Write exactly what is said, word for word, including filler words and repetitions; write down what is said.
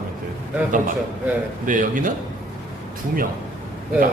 네, 그렇죠. 된단 말이에요. 예. 근데 여기는 두 명. 그러니까 네.